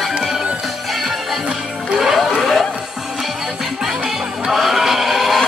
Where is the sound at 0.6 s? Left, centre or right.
Centre.